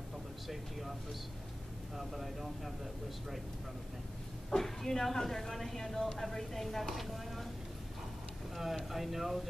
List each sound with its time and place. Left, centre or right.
0.5 s speech: centre
2.0 s speech: centre
4.5 s speech: centre
8.9 s speech: centre